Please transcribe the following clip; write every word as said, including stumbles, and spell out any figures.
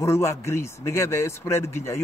Bũrũri wa Greece, nĩgetha spread nginya.